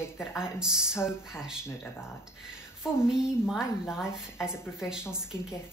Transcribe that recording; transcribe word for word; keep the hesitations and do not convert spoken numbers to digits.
That I am so passionate about. For me, my life as a professional skincare